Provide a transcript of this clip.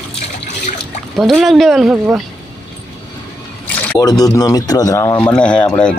બધું નાખી દેવાનું છે પપ્પા. ગોળ દૂધનું મિત્રો દ્રાવણ બને છે આપણે.